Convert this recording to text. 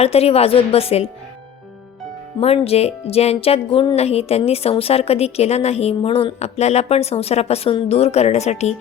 तरी वाजवत बसेल. म्हणजे ज्यांच्यात गुण नाही, त्यांनी संसार कधी केला नाही, म्हणून आपल्याला पण संसारापासून दूर करण्यासाठी.